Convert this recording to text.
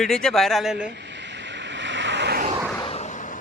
शिर्डीच्या बाहेर आलेलो आहे.